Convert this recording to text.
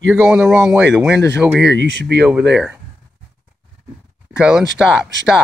You're going the wrong way. The wind is over here. You should be over there. Cullyn, stop. Stop.